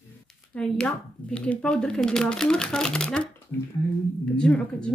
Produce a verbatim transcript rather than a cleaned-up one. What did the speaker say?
ها هي baking powder كنديروها في الآخر. لا كتجمعوا كتجمعوا.